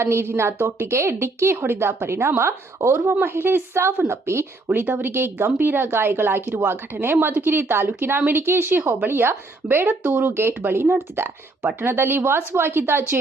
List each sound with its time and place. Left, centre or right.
0.0 s a woman's voice: right
4.9 s speech: right